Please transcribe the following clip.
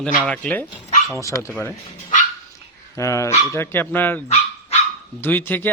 মধ্যে না রাখলে সমস্যা হতে পারে। এটাকে আপনার 2 থেকে